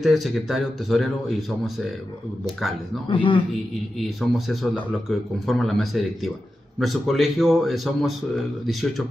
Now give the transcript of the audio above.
Secretario, tesorero y somos vocales, ¿no? Y somos eso lo que conforma la mesa directiva. Nuestro colegio somos 18.